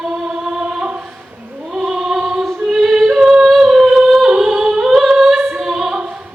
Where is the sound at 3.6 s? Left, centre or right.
Centre.